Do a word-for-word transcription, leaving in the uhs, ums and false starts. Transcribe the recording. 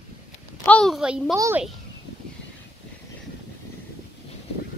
Holy moly!